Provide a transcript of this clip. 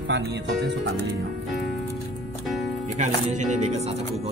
把你一套再说打的一样。你看，你现在那个啥子规格？